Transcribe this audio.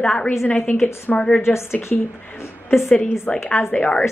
That reason, I think it's smarter just to keep the cities like as they are.